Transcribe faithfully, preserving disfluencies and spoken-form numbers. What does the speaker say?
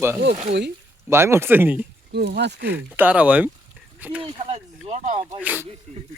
ও কই? ভাই মরছে নি? কু মাছ কু? তারা ভাই।